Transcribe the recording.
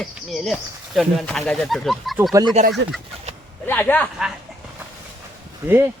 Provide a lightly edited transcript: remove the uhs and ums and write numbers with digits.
मेले चंदन सांगायचं, चोकलनी करायचं. अरे आजा. हे.